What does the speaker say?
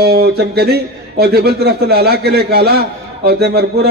چمکنی، او د بل طرف ته لالا کلی کالا، او د مرپوره.